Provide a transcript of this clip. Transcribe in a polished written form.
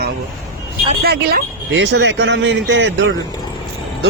ಅರ್ಥ ಆಗಿಲ್ಲ. ದೇಶದ ಎಕಾನಮಿ ನಿಂತೆ ದುಡ್ಡು.